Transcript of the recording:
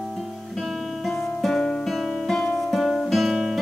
(no speech)